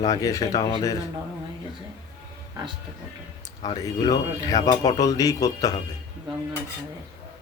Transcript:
লাগে সেটা আমাদের নরম হয়ে গেছে, আস্ত পটল। আর এগুলো ঢ্যাবা পটল দিয়েই করতে হবে। গঙ্গার ধারে।